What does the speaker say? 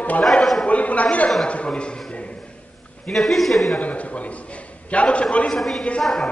Κολλάει τόσο πολύ που είναι αδύνατο να ξεκολλήσει η σκένη. Είναι φύση αδύνατο να ξεκολλήσει. Και αν το ξεκολλήσει θα φύγει και σάρκα.